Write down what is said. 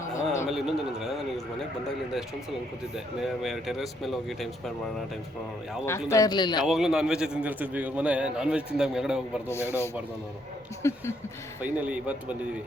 ಆಮೇಲೆ ಇನ್ನೊಂದೇನಂದ್ರೆ, ನಾನು ಇವ್ರ ಮನೆಗೆ ಬಂದಾಗ್ಲಿಂದ ಎಷ್ಟೊಂದು ಸಲ ಅನ್ಕೋತಿದ್ದೆ, ಟೆರೆಸ್ ಮೇಲೆ ಹೋಗಿ ಟೈಮ್ ಸ್ಪೆಂಡ್ ಮಾಡೋಣ, ಟೈಮ್ ಸ್ಪೆಂಡ್ ಮಾಡೋಣ. ಯಾವಾಗಲೂ ಆಗ್ತಾ ಇರ್ಲಿಲ್ಲ. ಯಾವಾಗಲೂ ನಾನ್ ವೆಜ್ ತಿಂದಿರ್ತಿದ್ವಿ. ಇವ್ರ ಮನೆ ನಾನ್ ವೆಜ್ ತಿಂದಾಗ ಮೇಲ್ಗಡೆ ಹೋಗ್ಬಾರ್ದು, ಮೇಲ್ಗಡೆ ಹೋಗ್ಬಾರ್ದು ಅನ್ನೋರು. ಫೈನಲಿ ಇವತ್ತು ಬಂದಿದ್ದೀವಿ.